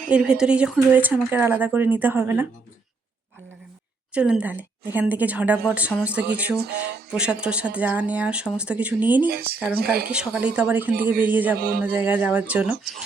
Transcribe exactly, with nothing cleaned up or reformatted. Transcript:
এর ভেতরেই যখন রয়েছে আমাকে আর আলাদা করে নিতে হবে না। ভালো লাগে না। চলুন তাহলে এখান থেকে ঝটাপট সমস্ত কিছু প্রসাদ প্রসাদ যা নেওয়ার সমস্ত কিছু নিয়ে নিই, কারণ কালকে সকালেই তো আবার এখান থেকে বেরিয়ে যাবো অন্য জায়গায় যাওয়ার জন্য।